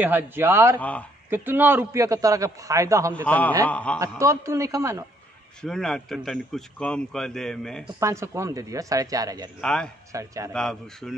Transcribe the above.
हजार। हाँ। कितना रुपया के तरह के फायदा हम देता है। हाँ। तब तू नहीं कमानो। सुना तो तनी कुछ कम कर दे में। तो 500 कम दे दिया, 4,500। आय। 4,500। बाबू सुन।